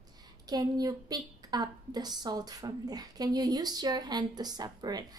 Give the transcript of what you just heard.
Can you pick up the salt from there? Can you use your hand to separate?